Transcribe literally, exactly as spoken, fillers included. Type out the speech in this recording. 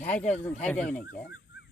খাইতে খাইতে নাকি?